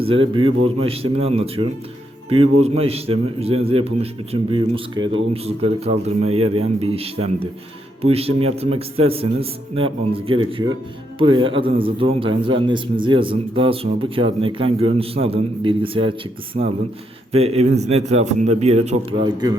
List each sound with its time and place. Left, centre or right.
0.0 s a man's voice: right